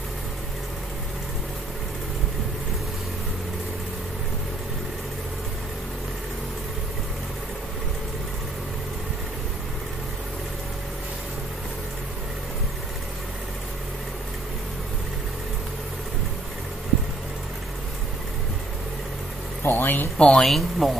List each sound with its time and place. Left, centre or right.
19.6 s a sound: left
20.2 s speech: centre
20.4 s speech: centre